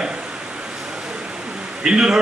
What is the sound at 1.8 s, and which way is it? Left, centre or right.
Speech, centre.